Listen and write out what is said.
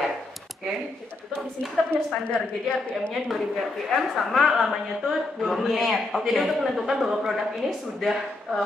Oke. Kita tutup. Di sini kita punya standar. Jadi RPM-nya 2000 RPM sama lamanya tuh 2 menit. Oke. Jadi untuk menentukan bahwa produk ini sudah